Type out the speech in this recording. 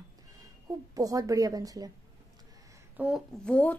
वो बहुत बढ़िया पेंसिल है। तो वो।